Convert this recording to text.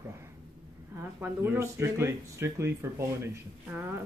Crop. Ah, cuando They're uno tiene strictly for pollination. Ah,